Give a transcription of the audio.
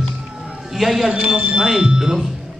Y hay algunos maestros.